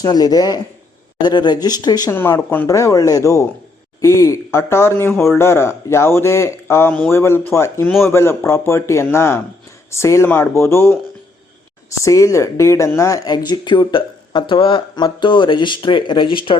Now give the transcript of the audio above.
ಇದೆ. ಆದರೆ ರಿಜಿಸ್ಟ್ರೇಷನ್ ಮಾಡಿಕೊಂಡ್ರೆ ಒಳ್ಳೆಯದು. ಈ ಅಟಾರ್ನಿ ಹೋಲ್ಡರ್ ಯಾವುದೇ ಮೂವೇಬಲ್ ಅಥವಾ ಇಮ್ಮೂವೇಬಲ್ ಪ್ರಾಪರ್ಟಿಯನ್ನು ಸೇಲ್ ಮಾಡ್ಬೋದು. ಸೇಲ್ ಡೀಡನ್ನು ಎಕ್ಸಿಕ್ಯೂಟ್ ಅಥವಾ ಮತ್ತು ರಿಜಿಸ್ಟರ್ಡ್.